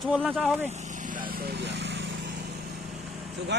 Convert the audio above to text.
बोलना चाहोगे?